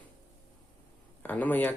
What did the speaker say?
Ang no mo yak.